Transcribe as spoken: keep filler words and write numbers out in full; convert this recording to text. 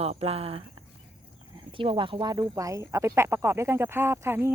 ปลา ที่วาวาเขาวาดรูปไว้ เอาไปแปะประกอบด้วยกันกับภาพค่ะนี่